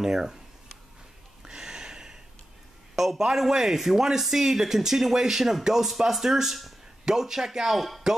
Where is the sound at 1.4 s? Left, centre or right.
Centre.